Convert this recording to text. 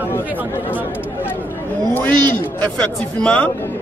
Oui, effectivement.